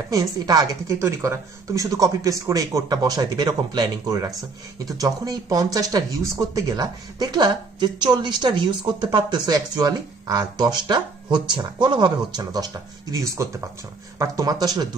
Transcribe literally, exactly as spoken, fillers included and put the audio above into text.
Means এটা আগে থেকেই তৈরি করা, তুমি শুধু কপি পেস্ট করে এই কোডটা বসায় দিবে, এরকম প্ল্যানিং করে রাখছো। কিন্তু যখন এই পঞ্চাশটা রিউজ করতে গেলা, দেখলা যে চল্লিশটা রিউজ করতে পারতেছো অ্যাকচুয়ালি, আর দশটা হচ্ছে না, কোনোভাবে হচ্ছে না, দশটা রিউজ করতে পারছো না। বাট তোমার তো আসলে।